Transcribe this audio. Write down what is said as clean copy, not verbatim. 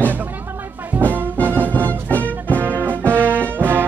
(no speech)